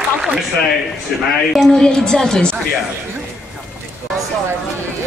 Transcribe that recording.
Questa è, semmai, Hanno realizzato in